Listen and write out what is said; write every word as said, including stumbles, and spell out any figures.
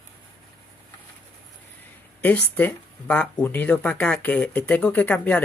Este va unido para acá, que tengo que cambiar.